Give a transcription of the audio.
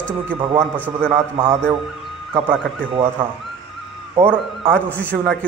अष्टमुखी भगवान पशुपतिनाथ महादेव का प्राकट्य हुआ था। और आज उसी शिवना की।